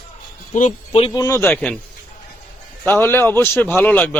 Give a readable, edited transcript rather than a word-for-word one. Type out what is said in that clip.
পুরো পরিপূর্ণ দেখেন, তাহলে অবশ্যই ভালো লাগবে।